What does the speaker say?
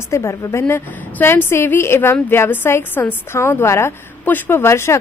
रास्ते भर विभिन्न स्वयंसेवी एवं व्यावसायिक संस्थाओं द्वारा पुष्प वर्षा।